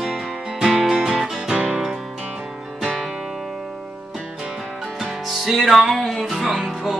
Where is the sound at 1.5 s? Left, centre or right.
Right.